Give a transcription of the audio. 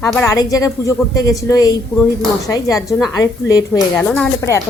আবার আরেক জায়গায় পুজো করতে গেছিলো এই পুরোহিত মশাই, যার জন্য আরেকটু লেট হয়ে গেল, নাহলে পরে এত।